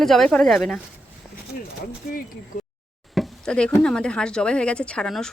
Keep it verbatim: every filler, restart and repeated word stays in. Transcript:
জবাই করা যাবে না। তো দেখুন আমাদের হাঁস জবাই হয়ে গেছে, ছাড়ানোর।